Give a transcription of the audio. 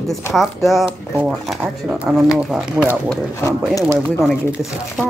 This popped up, or I don't know where I ordered it from. But anyway, we're going to give this a try.